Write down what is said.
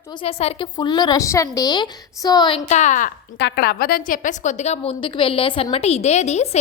చూసేసరికి full rush అండి. So ఇంకా అక్కడ అవ్వదని చెప్పేసి కొద్దిగా ముందుకు వెళ్ళేసి అనమాట. ఇదేది.